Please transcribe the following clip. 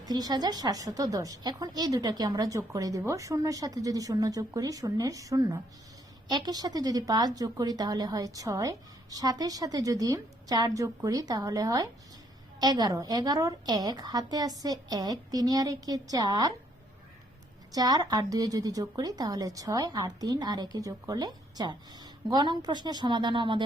31,710। এখন এই দুটাকে আমরা যোগ করে দেব। শূন্যের সাথে যদি শূন্য যোগ করি শূন্যের শূন্য, একের সাথে যদি 5 যোগ করি তাহলে হয় 6, সাতের সাথে যদি 4 যোগ করি তাহলে হয় 11, 11-র 1 হাতে আছে 1, 3 আর একে 4, 4 আর 2 যদি যোগ করি তাহলে 6, আর 3 আর 1 যোগ করলে 4। গ নং প্রশ্নের সমাধানও আমাদের।